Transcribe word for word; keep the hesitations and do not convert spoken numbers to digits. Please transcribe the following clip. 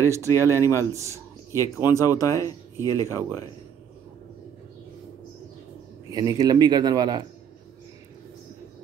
Terrestrial animals, ये कौन सा होता है, ये लिखा हुआ है, यानी कि लंबी गर्दन वाला।